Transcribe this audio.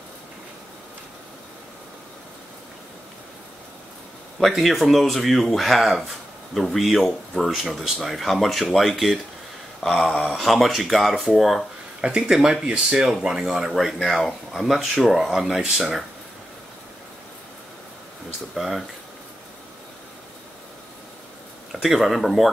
I'd like to hear from those of you who have the real version of this knife, how much you like it, how much you got it for. I think there might be a sale running on it right now. I'm not sure on Knife Center. Here's the back. I think if I remember Mark